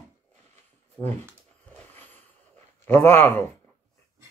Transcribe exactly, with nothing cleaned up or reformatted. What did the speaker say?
Mm. Survival.